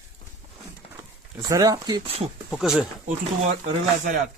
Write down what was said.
Зарядки. Фу, покажи. Отут у реле зарядки.